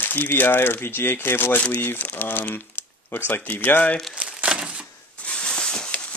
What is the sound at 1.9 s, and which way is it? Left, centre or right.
Speech, left.